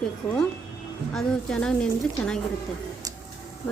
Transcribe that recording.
ಬೇಕು. ಅದು ಚೆನ್ನಾಗಿ ನೆಂದರೆ ಚೆನ್ನಾಗಿರುತ್ತೆ.